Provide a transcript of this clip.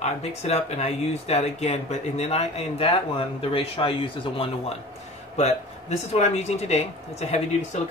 I mix it up and I use that again, but and then in that one, the ratio I use is a 1-to-1. But this is what I'm using today. It's a heavy-duty